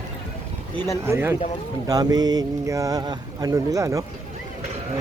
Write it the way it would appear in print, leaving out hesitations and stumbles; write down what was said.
Ayan, ang daming ano nila, no?